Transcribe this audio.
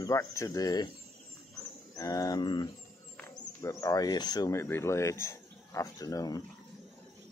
Back today, but I assume it'll be late afternoon.